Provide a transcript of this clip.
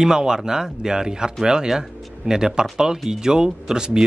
5 warna dari Hardwell ya. Ini ada purple, hijau, terus biru.